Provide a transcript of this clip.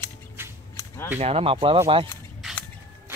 Chừng nào nó mọc lại bác Bảy?